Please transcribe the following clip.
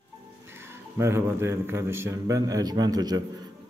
Merhaba değerli kardeşlerim, ben Ercüment Hoca.